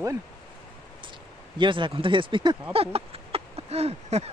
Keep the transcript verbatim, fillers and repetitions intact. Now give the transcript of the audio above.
Bueno. Llévesela con toda espina. Ah, pues.